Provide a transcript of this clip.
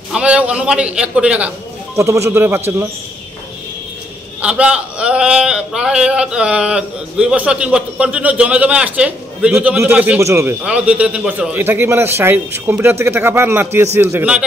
আমাদের অনুমানিক 1 কোটি টাকা। কত বছর ধরে পাচ্ছেন না? আমরা প্রায় 2 বছর 3 বছর কন্টিনিউ জমে জমে আসছে। 2 থেকে 3 বছর হবে। হ্যাঁ, 2 থেকে 3 বছর হবে। এটা কি মানে কম্পিউটার থেকে টাকা পান না টিএসসিএল থেকে? না, এটা।